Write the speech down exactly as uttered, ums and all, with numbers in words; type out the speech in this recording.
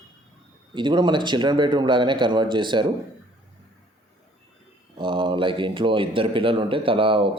ఇది కూడా మనకి చిల్డ్రన్ బెడ్రూమ్ లాగానే కన్వర్ట్ చేశారు. లైక్ ఇంట్లో ఇద్దరు పిల్లలు ఉంటే తలా ఒక.